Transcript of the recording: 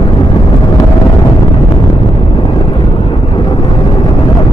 (no speech)